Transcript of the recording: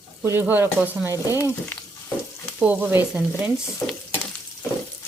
పులిహోర కోసం అయితే పోపు వేసాను ఫ్రెండ్స్.